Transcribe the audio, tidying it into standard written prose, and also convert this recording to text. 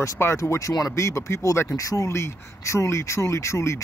Aspire to what you want to be, but people that can truly, truly, truly, truly